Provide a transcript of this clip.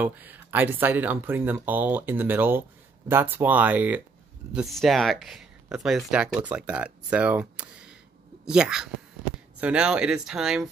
I decided on putting them all in the middle. That's why the stack looks like that. So yeah. So now it is time.